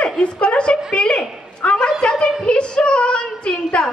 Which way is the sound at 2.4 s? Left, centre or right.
Left.